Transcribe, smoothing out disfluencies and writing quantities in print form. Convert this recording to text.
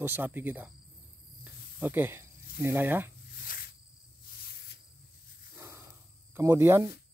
Sapi kita. Oke, inilah ya. Kemudian.